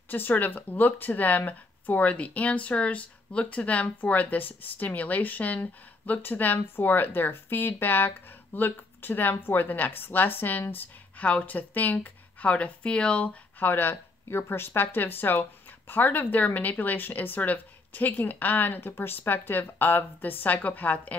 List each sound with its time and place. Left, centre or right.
0.1 s speech: left
13.6 s speech: left